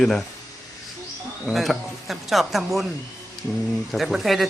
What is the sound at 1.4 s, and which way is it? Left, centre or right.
Speech, centre.